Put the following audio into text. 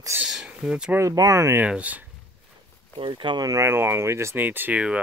That's where the barn is. We're coming right along. We just need to